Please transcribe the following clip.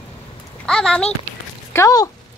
Bye, Mommy. Go.